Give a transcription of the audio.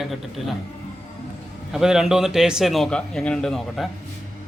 ഇട്ടിട്ടില്ല. അപ്പോൾ ഇത് രണ്ടും ഒന്ന് ടേസ്റ്റ് ചെയ്ത് നോക്കാം, എങ്ങനെയുണ്ട് നോക്കട്ടെ.